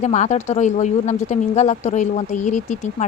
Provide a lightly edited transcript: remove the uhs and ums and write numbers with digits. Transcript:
ಮಾತಾಡ್ತಾರೋ ಇಲ್ವೋ, ಇವ್ರು ನಮ್ಮ ಜೊತೆ ಮಿಂಗಲ್ ಆಗ್ತಾರೋ ಇಲ್ವೋ ಅಂತ ಈ ರೀತಿ ಥಿಂಕ್.